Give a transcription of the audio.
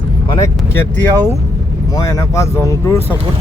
মানে কেতিয়াও মই এনেকুৱা জন্তুৰ চকুত।